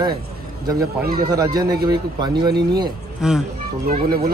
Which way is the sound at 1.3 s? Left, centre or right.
Centre.